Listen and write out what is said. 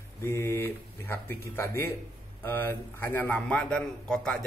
Di pihak Vicky tadi hanya nama dan kota.